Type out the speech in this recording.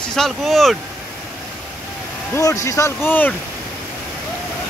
Sisal good, good Sisal good.